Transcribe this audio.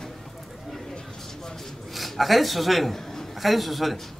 A ka di soso ye, a ka di soso de.